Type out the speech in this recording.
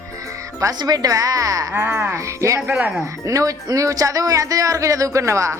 పసిబిడ్డవా? చిన్నపిల్లను. నువ్వు చదువు ఎంత వరకు చదువుకున్నావా?